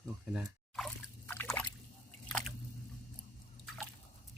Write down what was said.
Okay na.